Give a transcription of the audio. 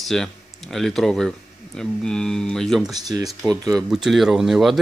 Литровой емкости из-под бутилированной воды.